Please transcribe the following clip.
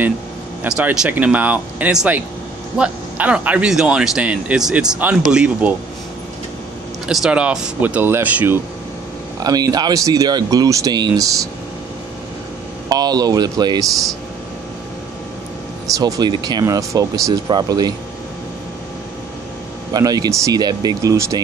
I started checking them out, and it's like, what? I really don't understand. It's unbelievable. Let's start off with the left shoe. I mean, obviously there are glue stains all over the place. So hopefully the camera focuses properly. I know you can see that big glue stain.